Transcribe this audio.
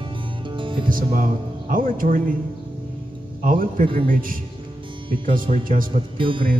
It is about our journey, our pilgrimage, because we're just but pilgrims.